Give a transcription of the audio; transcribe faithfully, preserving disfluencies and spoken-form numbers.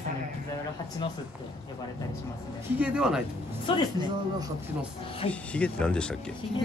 膝裏蜂の巣って呼ばれたりしますね。ヒゲではないってことですね。そうですね。膝裏蜂の巣。はい。ヒゲって何でしたっけ？ヒゲ。